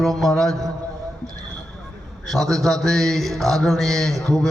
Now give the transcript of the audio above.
મહારાજ, સાથે સાથે આદરણીય ખૂબ.